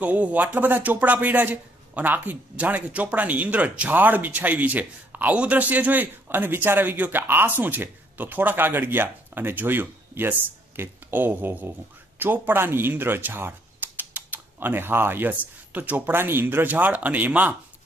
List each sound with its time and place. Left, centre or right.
0.0 s speech: centre